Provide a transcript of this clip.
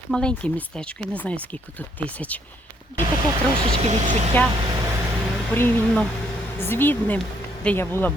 Маленьке містечко, я не знаю, скільки тут тисяч. І таке трошечки відчуття порівняно з Віднем, де я була.